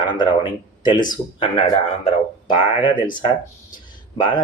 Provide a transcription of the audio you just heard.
ఆనందరావుని. తెలుసు అన్నాడు ఆనందరావు. బాగా తెలుసా? బాగా.